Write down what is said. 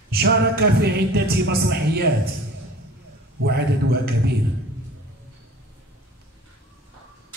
شارك في عدة مسرحيات وعددها كبير.